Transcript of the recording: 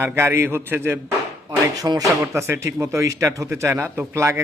আর গাড়ি হচ্ছে যে অনেক সমস্যা করতেছে, ঠিক মতো স্টার্ট হতে চায় না। তো ফ্লাগ।